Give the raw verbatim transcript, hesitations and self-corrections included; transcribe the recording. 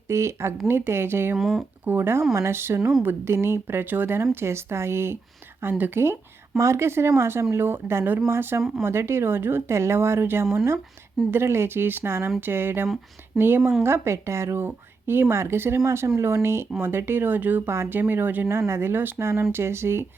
అగ్ని తేజయము కూడా మనస్సును, బుద్ధిని ప్రచోదనం చేస్తాయి. అందుకే మార్గశిర మాసంలో ధనుర్మాసం మొదటి రోజు తెల్లవారుజామున నిద్రలేచి స్నానం చేయడం నియమంగా పెట్టారు. ఈ మార్గశిర మాసంలోని మొదటి రోజు పాడ్యమి రోజున నదిలో స్నానం చేసి.